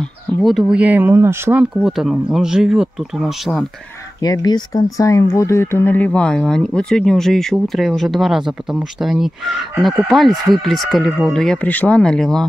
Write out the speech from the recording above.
Воду я ему на шланг, вот он живет тут у нас шланг. Я без конца им воду эту наливаю. Вот сегодня уже еще утро, я уже два раза, потому что они накупались, выплескали воду. Я пришла, налила.